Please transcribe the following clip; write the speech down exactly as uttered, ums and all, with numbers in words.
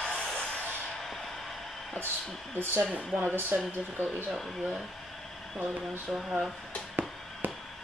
That's the seven, one of the seven difficulties out of there. What other ones do I have?